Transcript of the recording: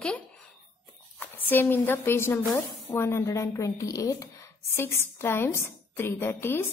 Okay. Same in the page number 128, 6 times 3, that is.